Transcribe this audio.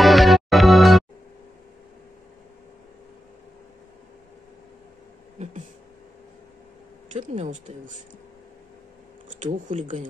Че ты на меня уставился? Кто хулиганил?